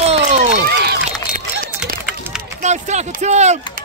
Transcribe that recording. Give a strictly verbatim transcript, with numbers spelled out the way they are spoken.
Oh! Nice tackle, Tim!